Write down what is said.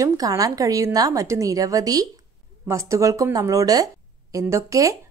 കാണാൻ കഴിയുന്ന മറ്റു നിരവധി വസ്തുക്കൾക്കും നമ്മളോട് എന്തൊക്കെ